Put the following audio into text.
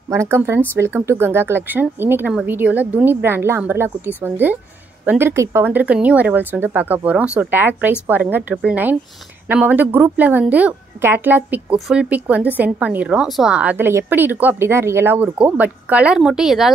வணக்கம் friends, welcome to Ganga collection. இன்றைக்கி நம்ம வீடியோவில் துணி பிராண்டில் அம்பர்லா குர்த்திஸ் வந்திருக்கு. இப்போ வந்திருக்க நியூ அரைவல்ஸ் வந்து பார்க்க போகிறோம். So take price பாருங்கள், 999. நம்ம வந்து குரூப்பில் வந்து catalogue big, full big வந்து சென்ட் பண்ணிடுறோம். ஸோ அதில் எப்படி இருக்கோ அப்படி தான் ரியலாகவும் இருக்கும். பட் கலர் மட்டும் ஏதாவது